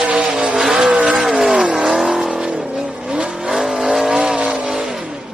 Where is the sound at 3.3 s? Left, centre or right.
Centre.